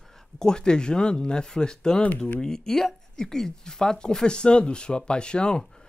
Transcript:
cortejando, né, flertando e de fato confessando sua paixão.